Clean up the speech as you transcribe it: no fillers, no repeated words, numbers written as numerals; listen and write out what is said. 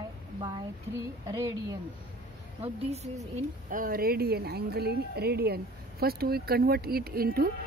By 3 radian. Now this is in radian, angle in radian. First we convert it into